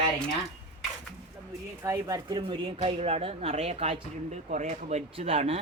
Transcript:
നാരങ്ങ, മുരിങ്ങക്കായ് മരത്തിൽ മുരിങ്ങക്കായ്കളാണ് നിറയെ കായ്ച്ചിട്ടുണ്ട്. കുറേയൊക്കെ വലിച്ചതാണ്.